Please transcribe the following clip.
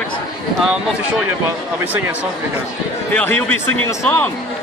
I'm not too sure yet, but I'll be singing a song for you guys. Yeah, he'll be singing a song.